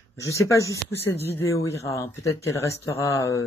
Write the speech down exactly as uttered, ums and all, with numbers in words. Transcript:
Je sais pas jusqu'où cette vidéo ira, hein. Peut-être qu'elle restera euh,